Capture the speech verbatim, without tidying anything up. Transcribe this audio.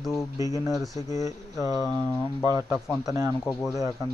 ಇದು ಬಿಗಿನರ್ಸ್ಗೆ ಭಾಳ ಟಫ್ ಅಂತಾನೆ ಅನ್ಕೋಬಹುದು ಯಾಕಂದ್ರೆ.